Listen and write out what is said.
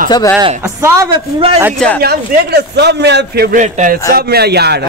सब है, सब है पूरा। अच्छा। यहाँ देख रहे, सब मेरा फेवरेट है, सब मेरा यार है।